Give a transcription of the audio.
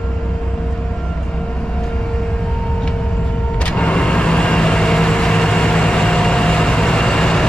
(no speech)